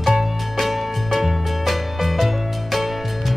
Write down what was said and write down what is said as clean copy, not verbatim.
(no speech)